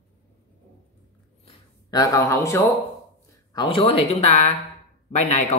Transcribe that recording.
Rồi còn hỗn số thì chúng ta bên này còn.